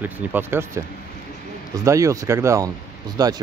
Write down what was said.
Не подскажете? Сдается, когда он? Сдача.